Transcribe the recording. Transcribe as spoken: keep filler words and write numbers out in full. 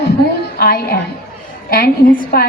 Who I am and inspire.